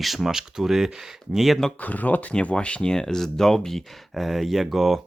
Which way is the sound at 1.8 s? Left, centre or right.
Left.